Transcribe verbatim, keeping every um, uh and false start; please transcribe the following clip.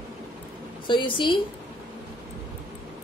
So you see.